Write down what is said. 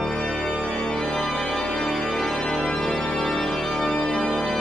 (no speech)